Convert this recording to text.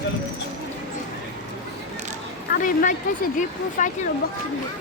Abi, Mike Tyson, do you pro fighting or boxing?